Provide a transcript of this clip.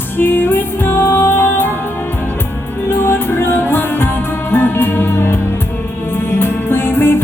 ชีวิตน้อง ล้วนรอความตายทุกคน หลีกไปไม่